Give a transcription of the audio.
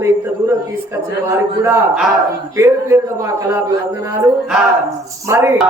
ఇంత దూరం తీసుకొచ్చిన వారికి కూడా పేరు పేరున మా కళాభివందనాలు. మరి.